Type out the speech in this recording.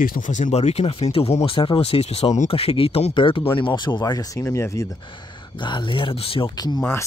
Eles estão fazendo barulho aqui na frente, eu vou mostrar pra vocês, pessoal. Nunca cheguei tão perto do animal selvagem assim na minha vida. Galera do céu, que massa.